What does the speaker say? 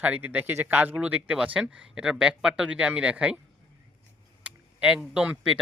শাড়িতে দেখি যে কাজগুলো দেখতে পাচ্ছেন, এটার ব্যাক পার্টটা যদি আমি দেখাই, একদম।